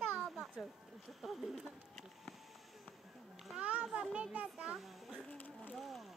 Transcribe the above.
あば見てた。